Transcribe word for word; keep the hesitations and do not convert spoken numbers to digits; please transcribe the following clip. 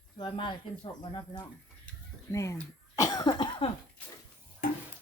สวยมากเลยกินสดมาเนาะพี่น้อง แม่น